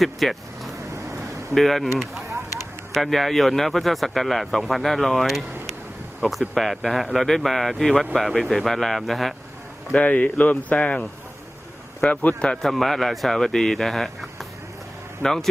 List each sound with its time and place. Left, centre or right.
0.0 s speech: centre
2.9 s speech: centre
9.9 s a man's voice: centre
12.6 s a man's voice: centre